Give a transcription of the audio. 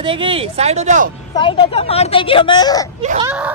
देगी, साइड हो जाओ, साइड हो जाओ, मार देगी हमें।